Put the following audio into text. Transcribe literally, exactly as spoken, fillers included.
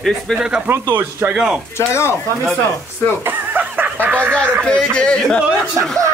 Esse peixe vai ficar pronto hoje, Thiagão. Thiagão, sua missão. Seu. Rapaziada, eu peguei. De noite.